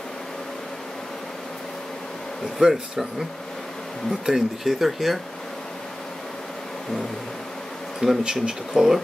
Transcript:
It's very strong. Battery indicator here. Let me change the color.